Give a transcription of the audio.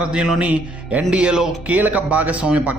సారథ్యంలోని ఎన్డీఏలో కీలక భాగస్వామ్య పక్షం.